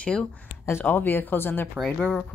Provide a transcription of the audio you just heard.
As all vehicles in the parade were required.